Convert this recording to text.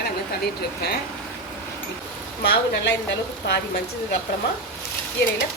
நல்லா தள்ளிட்டு இருக்கேன். மாவு நல்லா இந்த அளவுக்கு பாதி மஞ்சதுக்கு அப்புறமா கீரையில்.